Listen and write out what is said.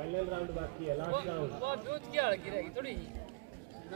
Final round बाकी है, last round. वो दूध की हल्की रहेगी थोड़ी।